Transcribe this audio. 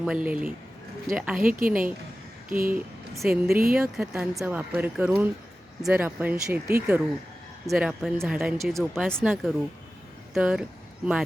उमललेली. म्हणजे आहे की नाही की सेंद्रिय खतांचा वापर करून जर आपण शेती करू, जर आपण झाडांची जोपासना करू तर.